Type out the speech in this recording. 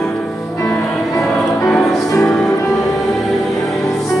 And help us to